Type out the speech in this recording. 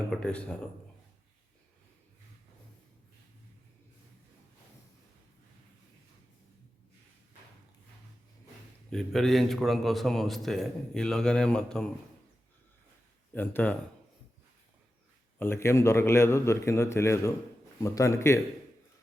కొట్టేసినారు. Repair చేయించుకోవడం కోసం వస్తే ఈలోగానే మొత్తం ఎంత వాళ్ళకేం దొరకలేదు, దొరికిందో తెలియదు. మొత్తానికి.